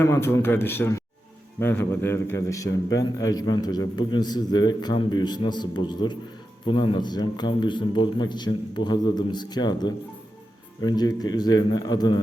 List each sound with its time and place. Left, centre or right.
0.0 s a man's voice: centre